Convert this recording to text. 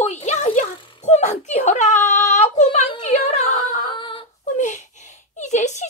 야야, 고만 끼어라, 고만 끼어라. 어메, 이제.